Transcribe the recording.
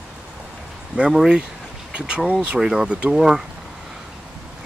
Memory controls right on the door.